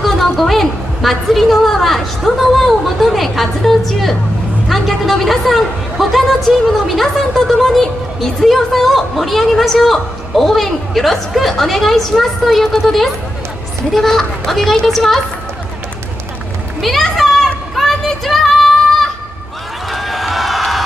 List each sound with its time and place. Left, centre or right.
0.0 s a woman's voice: centre
16.8 s children playing: centre
17.7 s child singing: centre
19.9 s a sound: centre